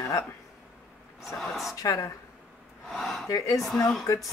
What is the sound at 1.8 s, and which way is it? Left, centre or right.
Speech, left.